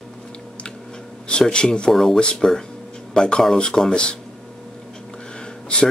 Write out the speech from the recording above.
Searching for a Whisper by Carlos Gomez.